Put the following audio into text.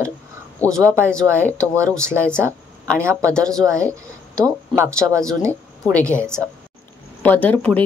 उजवा पाय जो आहे तो वर उचलायचा आणि हा पदर जो आहे तो मागच्या बाजूने पुढे घ्यायचा. पदर पुढे.